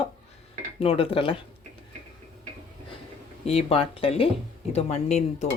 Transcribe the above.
ನೋಡಿದ್ರಲ್ಲ, ಈ ಬಾಟ್ಲಲ್ಲಿ ಇದು ಮಣ್ಣಿಂದು.